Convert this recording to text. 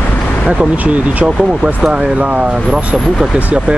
Ecco amici di Ciao Como, questa è la grossa buca che si è aperta.